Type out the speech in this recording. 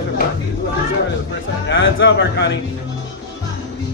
Hands up, Arkani.